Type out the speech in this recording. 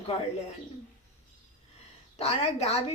করলেন। তারা গাভী।